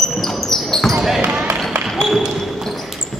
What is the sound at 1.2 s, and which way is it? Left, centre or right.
Basketball bounce, right.